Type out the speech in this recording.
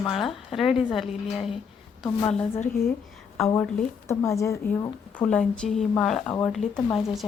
माळा रेडी झालेली आहे. तुम्हाला जर ही आवडली तर माझ्या ही फुलांची ही माळ आवडली तर माझ्या.